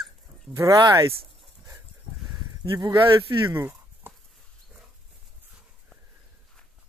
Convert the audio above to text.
Брайс! Не пугай Афину.